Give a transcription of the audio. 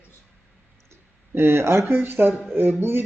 Arkadaşlar bu